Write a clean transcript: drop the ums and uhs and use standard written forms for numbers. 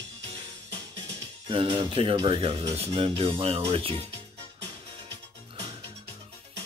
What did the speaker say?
And then I'm taking a break after this and then doing Lionel Richie.